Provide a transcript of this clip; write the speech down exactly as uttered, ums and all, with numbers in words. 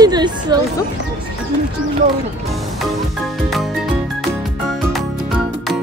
있어. 있어? 사진을 찍으려고.